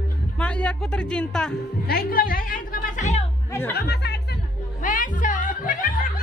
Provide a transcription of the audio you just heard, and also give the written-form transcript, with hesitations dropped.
Mak, ya aku tercinta. Lah iku lho, ayo tukang masak ayo. Masak, masak action. Masak.